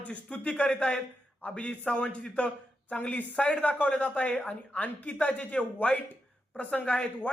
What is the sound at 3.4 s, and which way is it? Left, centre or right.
Speech, left.